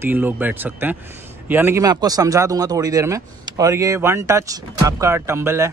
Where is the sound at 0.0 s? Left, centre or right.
Centre.